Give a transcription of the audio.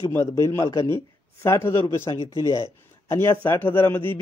किंमत बैल मालकांनी 60,000 रुपये सांगितलेली आहे आणि या 60,000मध्ये.